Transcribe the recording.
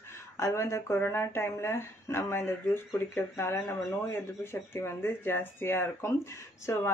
அதுவும் இந்த கொரோனா டைமில் நம்ம இந்த ஜூஸ் குடிக்கிறதுனால நம்ம நோய் எதிர்ப்பு சக்தி வந்து ஜாஸ்தியாக இருக்கும். ஸோ.